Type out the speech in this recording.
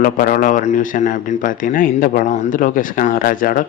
பரவலாக ஒரு நியூஸ் என்ன அப்படின்னு பார்த்தீங்கன்னா, இந்த படம் வந்து லோகேஷ் கனகராஜோட.